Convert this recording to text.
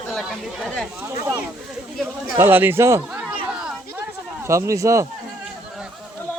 কালা নিছ? সব নিছ?